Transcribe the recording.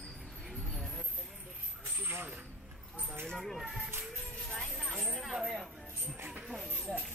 അങ്ങനെ പറയാം.